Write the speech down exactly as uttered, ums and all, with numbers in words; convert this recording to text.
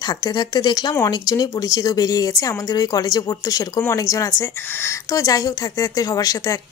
থাকতে থাকতে দেখলাম অনেকজনই পরিচিত বেরিয়ে গেছে, আমাদের ওই কলেজে পড়তো সেরকম অনেকজন আছে। তো যাই হোক, থাকতে থাকতে সবার সাথে একটা।